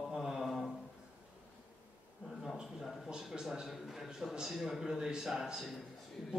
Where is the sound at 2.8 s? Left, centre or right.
Centre.